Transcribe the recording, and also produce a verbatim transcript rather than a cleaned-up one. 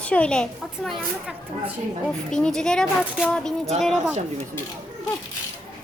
Şöyle. Atın ayağına taktım. Of, binicilere bak ya, binicilere bak. Açacağım düğmesini.